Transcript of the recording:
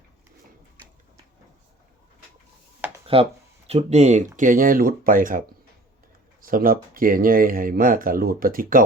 ครับ ชุดนี้เกียร์ใหญ่หลุดไปครับ สำหรับเกียร์ใหญ่ให้มากกับหลุดไปที่เก้า